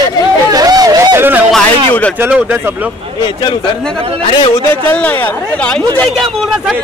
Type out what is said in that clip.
चलो ना, वो आएगी उधर, चलो उधर सब लोग। ए चल उधर, अरे उधर चल ना यार। मुझे क्या बोल रहा?